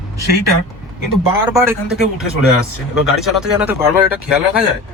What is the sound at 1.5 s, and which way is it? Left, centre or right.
Speech, centre.